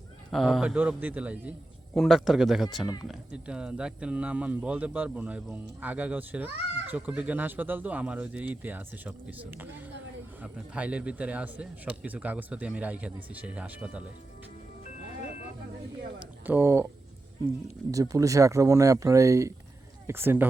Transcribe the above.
ডরব দিতে লাগছি। কোন ডাক্তারকে দেখাচ্ছেন আপনি? এটা ডাক্তারের নাম আমি বলতে পারবো না, এবং আগারগাঁও চক্ষু বিজ্ঞান হাসপাতাল তো আমার ওই যে ইতে আছে সব কিছু, আপনার ফাইলের ভিতরে আছে সব কিছু কাগজপাতি আমি রাইখা দিছি সেই হাসপাতালে। তো যে পুলিশের আক্রমণে আপনার এই অ্যাক্সিডেন্টটা।